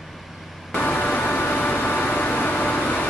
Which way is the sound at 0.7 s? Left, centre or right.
Left.